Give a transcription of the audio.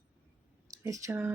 ಎಷ್ಟು ಚೆನ್ನಾಗಿ.